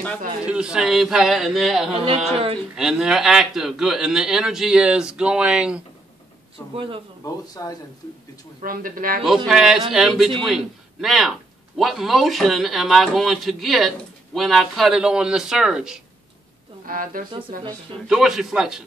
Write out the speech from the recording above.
Two same pad, and they're active. Good. And the energy is going from both sides and between. From the black both pads and between. Now, what motion am I going to get when I cut it on the surge? Dorsiflexion. Dorsiflexion.